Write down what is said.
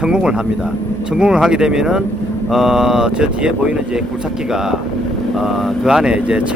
천공을 합니다. 천공을 하게 되면은 저 뒤에 보이는 이제 굴착기가 그 안에 이제